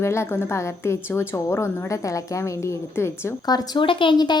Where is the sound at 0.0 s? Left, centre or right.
Left.